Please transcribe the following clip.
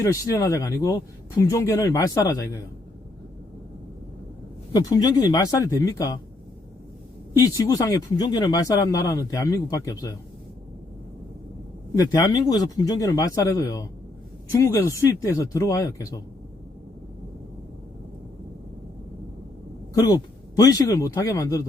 실현하자가 아니고 품종견을 말살하자 이거예요. 그럼 품종견이 말살이 됩니까? 이 지구상에 품종견을 말살한 나라는 대한민국밖에 없어요. 근데 대한민국에서 품종견을 말살해도요, 중국에서 수입돼서 들어와요, 계속. 그리고 번식을 못하게 만들어도.